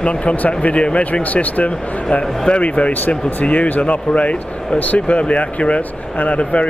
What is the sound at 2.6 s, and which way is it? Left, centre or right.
Speech, left.